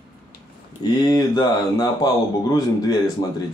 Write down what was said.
И да, на палубу грузим двери, смотрите.